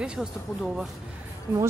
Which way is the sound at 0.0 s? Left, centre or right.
Centre.